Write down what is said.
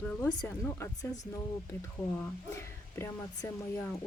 Плелося, ну а це знову петхоа. Прямо це моя.